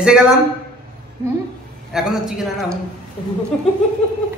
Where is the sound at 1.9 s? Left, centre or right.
Centre.